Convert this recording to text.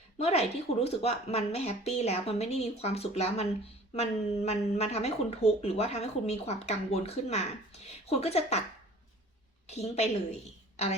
เมื่อไหร่ที่คุณรู้สึกว่ามันไม่ happy แล้วมันไม่ได้มีความสุขแล้วมันทำให้คุณทุกข์หรือว่าทำให้คุณมีความกังวลขึ้นมา คุณก็จะตัด ทิ้งไปเลยอะไร